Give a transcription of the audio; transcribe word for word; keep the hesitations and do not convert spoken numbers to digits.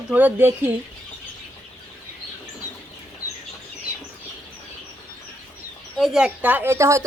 ধরে দেখি। এই যে একটা, এটা হয়তো।